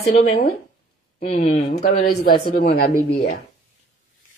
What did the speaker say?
Sendomeng wi. M kwè Melody pral Sendomeng a bebe a.